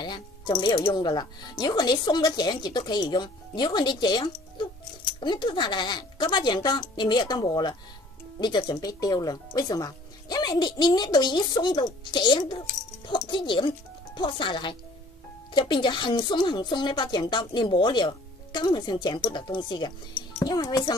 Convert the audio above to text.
呢就沒有用噶啦。如果你鬆得這樣子都可以用，如果你這樣都咁樣脫下來，嗰把剪刀你沒有得磨了，你就準備丟了。為什麼？因為你呢度已經鬆到這樣都破，自己咁破下來，就變成很鬆很鬆。那把剪刀你磨了根本上剪不到東西嘅。因為為什麼？